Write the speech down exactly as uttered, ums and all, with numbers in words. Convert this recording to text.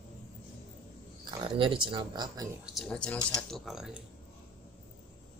Colornya di channel berapa ini? Channel channel satu colornya.